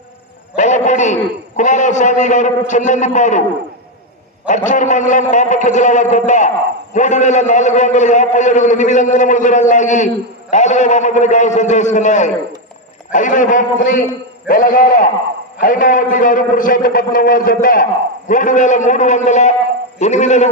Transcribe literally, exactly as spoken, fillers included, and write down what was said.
బల్లపూడి కుమారస్వామి గారు, చందందిపాడు, పర్చూరు మండలం, బాపట్ల జిల్లా వారి జత మూడు వేల నాలుగు వందల యాభై అడుగులు ఎనిమిది అంగుళముల దూరం లాగి నాలుగో బహుమతిని కైవసం చేసుకున్నాయి. ఐదో బహుమతిని వెలగాల హైమావతి గారు, పురుషోత్తపట్నం వారి జత మూడు వేల మూడు వందల ఎనిమిది.